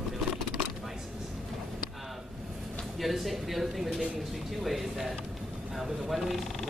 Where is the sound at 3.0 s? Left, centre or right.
Centre.